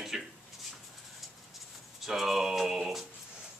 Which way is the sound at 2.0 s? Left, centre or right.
Centre.